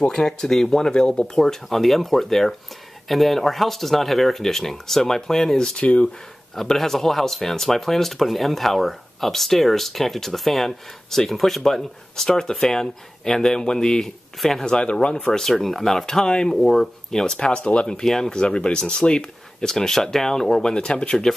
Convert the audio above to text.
We'll connect to the one available port on the M port there, and then our house does not have air conditioning, so my plan is to, but it has a whole house fan, so my plan is to put an MPower upstairs connected to the fan, so you can push a button, start the fan, and then when the fan has either run for a certain amount of time, or you know it's past 11 p.m. because everybody's in sleep, it's going to shut down, or when the temperature